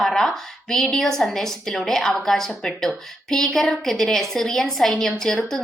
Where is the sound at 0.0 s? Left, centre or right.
Centre.